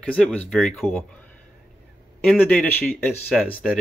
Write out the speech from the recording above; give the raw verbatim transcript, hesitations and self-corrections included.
'cause it was very cool. In the data sheet, it says that